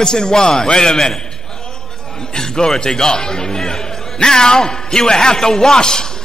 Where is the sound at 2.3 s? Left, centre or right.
Left.